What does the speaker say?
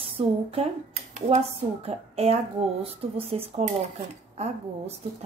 Açúcar, o açúcar é a gosto, vocês colocam a gosto, tá?